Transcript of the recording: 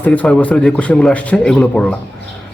থেকে 6 বছরের যে কোশ্চেনগুলো আসছে এগুলো পড়লা।